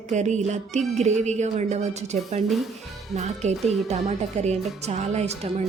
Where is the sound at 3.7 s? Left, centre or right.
Right.